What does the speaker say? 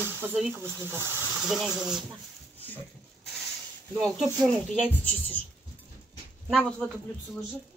Позови-ка быстренько. Сгоняй за ней. На. Думал, кто пернул, ты яйца чистишь. На, вот в это блюдце ложи.